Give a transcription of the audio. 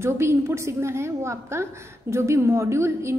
जो भी input signal है वो आपका जो भी मॉड्यूल।